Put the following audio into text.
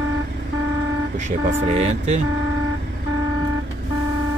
Puxei para frente.